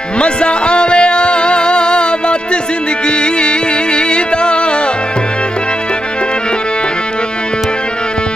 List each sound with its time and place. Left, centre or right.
0.2 s music: left